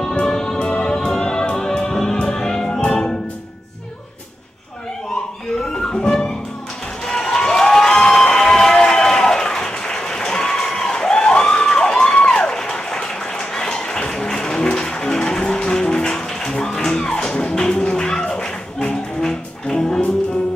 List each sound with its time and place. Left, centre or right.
0.2 s music: centre
5.6 s music: centre
7.1 s cheering: centre
12.3 s a sound: left
14.7 s music: centre